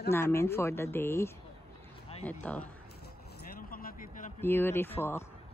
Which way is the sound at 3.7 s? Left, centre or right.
Left.